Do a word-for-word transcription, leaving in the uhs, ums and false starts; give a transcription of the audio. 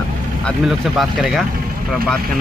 आदमी लोग से बात करेगा, थोड़ा बात करना।